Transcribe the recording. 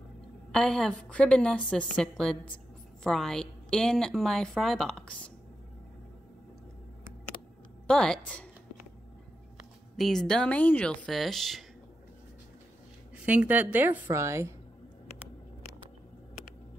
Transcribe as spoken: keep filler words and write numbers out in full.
I have Kribensis cichlids fry in my fry box. But these dumb angelfish think that their fry